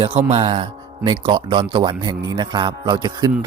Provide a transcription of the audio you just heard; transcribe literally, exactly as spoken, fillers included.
เข้ามาในเกาะดอนสวรรค์แห่งนี้นะครับ เราจะขึ้น